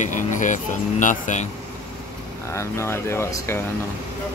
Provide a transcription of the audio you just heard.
Waiting here for nothing. I have no idea what's going on.